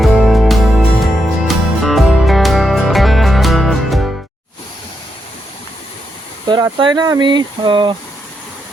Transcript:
तर आता आहे ना आम्ही.